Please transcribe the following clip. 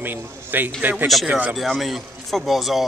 I mean, they pick up things up. I mean, football's all